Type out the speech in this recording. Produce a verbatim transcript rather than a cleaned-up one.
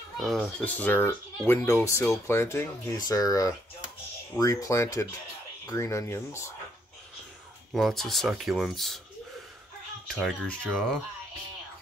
Uh, this is our windowsill planting. These are uh, replanted green onions. Lots of succulents. Tiger's jaw.